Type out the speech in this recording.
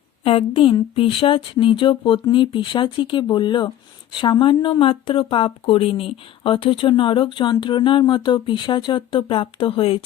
একদিন পিশাচ নিজ পত্নী পিশাচীকে বলল, সামান্য মাত্র পাপ করিনি, অথচ নরক যন্ত্রণার মতো পিশাচত্ব প্রাপ্ত হয়েছি।